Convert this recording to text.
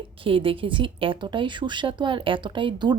খেয়ে দেখেছি এতটাই সুস্বাদু আর এতটাই।